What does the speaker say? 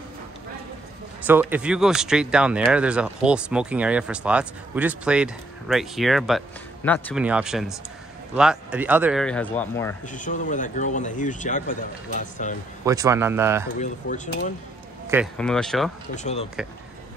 So if you go straight down there, there's a whole smoking area for slots. We just played right here, but not too many options. The other area has a lot more. You should show them where that girl won the huge jackpot that last time. Which one on the Wheel of Fortune one? Okay, I'm gonna go show. Go show them. Okay.